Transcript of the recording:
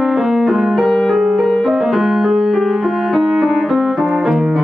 (no speech)